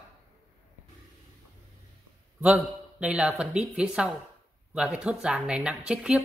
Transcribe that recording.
Vâng, đây là phần đít phía sau và cái thớt giàn này nặng chết khiếp.